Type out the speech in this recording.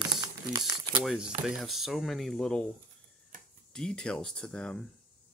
These toys, they have so many little details to them.